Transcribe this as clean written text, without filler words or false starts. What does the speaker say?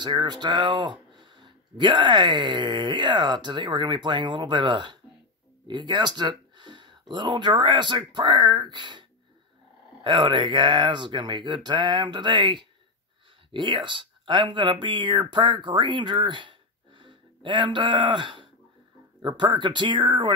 Hairstyle Guy. Yeah, today we're going to be playing a little bit of, you guessed it, little Jurassic Park. Howdy, guys. It's going to be a good time today. Yes, I'm going to be your park ranger and, or parketeer,